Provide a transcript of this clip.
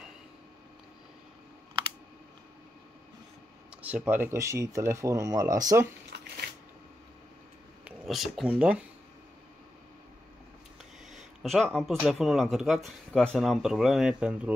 Se pare că și telefonul mă lasă. O secundă. Așa, am pus telefonul la încărcat ca să n-am probleme pentru